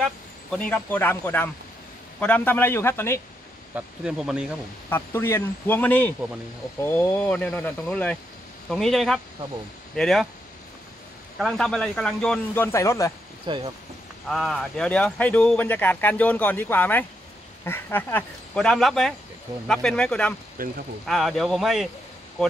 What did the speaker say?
ครับคนนี้ครับโกดำโกดำโกดำทำอะไรอยู่ครับตอนนี้ ตัดทุเรียนพวงมณีครับผม ตัดทุเรียนพวงมณี พวงมณีครับ โอ้โหเนี่ยนตรงนู้นเลย ตรงนี้ใช่ไหมครับ ครับผม เดี๋ยวกำลังทำอะไรกำลังโยนใส่รถเลย ใช่ครับ เดี๋ยวให้ดูบรรยากาศการโยนก่อนดีกว่าไหม โกดำรับไหมรับเป็นไหมโกดำ เป็นครับผม เดี๋ยวผมให้โก